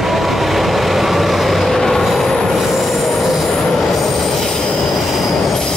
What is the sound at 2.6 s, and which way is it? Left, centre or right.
Train wheels squealing, centre.